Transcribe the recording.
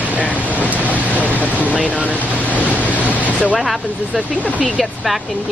There. Put some light on it. So what happens is I think the feed gets back in